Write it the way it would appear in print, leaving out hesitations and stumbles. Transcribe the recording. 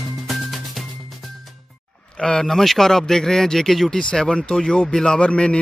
नमस्कार, आप देख रहे हैं JKUT 7। तो यो बिलावर में।